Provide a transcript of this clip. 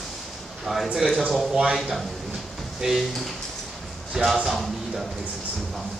来，这个叫做 y 等于 a 加上 b 的 x 次方。